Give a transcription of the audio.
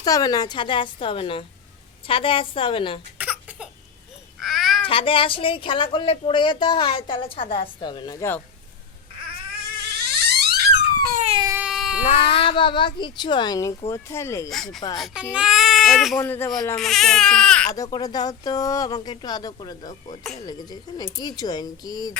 আসতে হবে না, ছাদে আসতে হবে না, ছাদে আসতে হবে না। ছাদে আসলেই খেলা করলে পড়ে যেতে হয়, তাহলে ছাদে আসতে হবে না, যাও। না বাবা, কিছু হয়নি। কোথায় লেগেছে পাখি? ওই যে বন্ধুদের বলো আমাকে একটু আদর করে দাও তো, আমাকে একটু আদর করে দাও। কোথায় লেগেছে? এখানে কিছু হয়নি, কি।